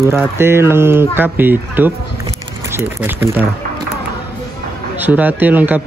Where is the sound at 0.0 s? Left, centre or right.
Centre.